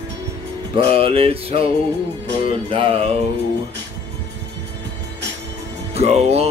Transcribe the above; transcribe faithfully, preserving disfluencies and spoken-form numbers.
But it's over now. Go on.